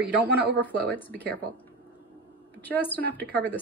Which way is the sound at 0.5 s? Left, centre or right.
Centre.